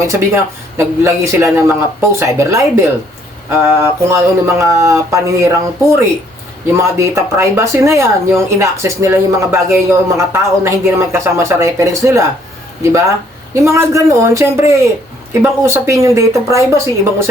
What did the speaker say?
Sabihin nga, naglagay sila ng mga post cyber libel, kung ano ng mga paninirang puri, yung mga data privacy na yan, yung ina-access nila yung mga bagay, yung mga tao na hindi naman kasama sa reference nila, di ba? Yung mga ganoon, syempre, ibang usapin yung data privacy, ibang usapin.